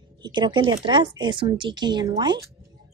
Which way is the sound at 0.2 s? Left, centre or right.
Centre.